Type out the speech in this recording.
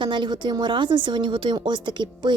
Каналі Готуємо разом. Сьогодні готуємо ось такий